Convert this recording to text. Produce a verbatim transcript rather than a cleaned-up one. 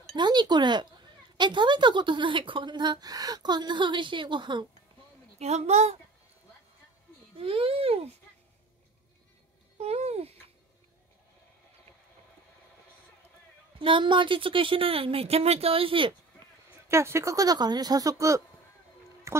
何これ。え、食べたことない、こんな、こんな美味しいご飯。やば。うん。うん。何も味付けしないのにめちゃめちゃ美味しい。じゃあ、せっかくだからね、早速。こ